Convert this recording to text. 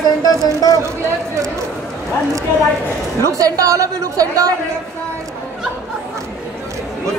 Center, center. Look center, all of you look center.